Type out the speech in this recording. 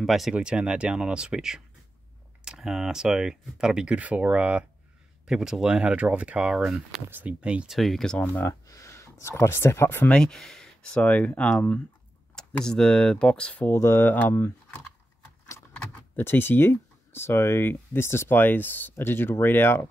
Basically turn that down on a switch. So that'll be good for people to learn how to drive the car, and obviously me too, because I'm it's quite a step up for me. So this is the box for the TCU. So this displays a digital readout.